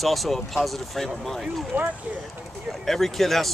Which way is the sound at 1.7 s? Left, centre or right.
Right.